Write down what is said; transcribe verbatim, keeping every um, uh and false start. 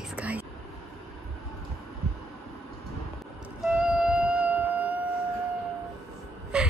Guys.